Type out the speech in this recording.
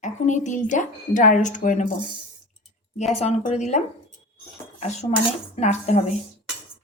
এখন এই তিলটা dry roast করে নেব। গ্যাস অন করে দিলাম আর সমানে নাড়তে হবে।